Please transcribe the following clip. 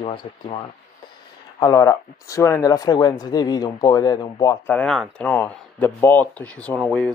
Settimana. Allora, sicuramente la frequenza dei video un po', vedete, un po' altalenante, no? De botto ci sono quei.